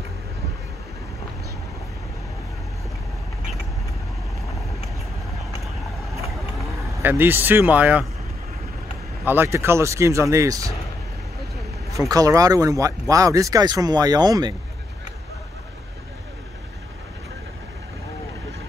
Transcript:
And these two, Maya, I like the color schemes on these. From Colorado and wow, this guy's from Wyoming.